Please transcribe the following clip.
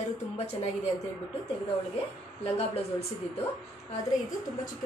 ತುಂಬ ಚೆನ್ನಾಗಿದೆ ಅಂತ ಹೇಳ್ಬಿಟ್ಟು ತೆಗೆದವಳಿಗೆ ಲಂಗ ಬ್ಲೌಸ್ ಹೊಲಿಸಿದ್ದು. ಆದರೆ ಇದು ತುಂಬ ಚಿಕ್ಕ.